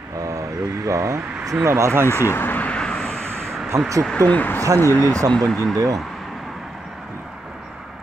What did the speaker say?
여기가 충남 아산시 방축동 산 113번지인데요.